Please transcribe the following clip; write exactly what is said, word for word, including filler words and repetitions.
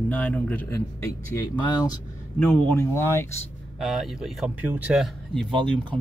nine hundred and eighty-eight miles. No warning lights. Uh, you've got your computer, your volume control.